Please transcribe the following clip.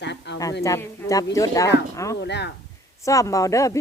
จับเอา ค่ะ จับ มื้อนี้ จับจุดเอา เอา รู้แล้ว ซ้อมเอาเด้อ